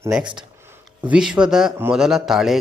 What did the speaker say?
Next, ವಿಶ್ವದ ಮೊದಲ ತಾಳೆ.